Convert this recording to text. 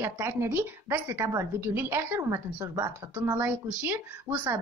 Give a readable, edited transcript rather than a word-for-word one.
بتاعتنا دي. بس تابعوا الفيديو للآخر وما تنسوش بقى تحطوا لنا like و share.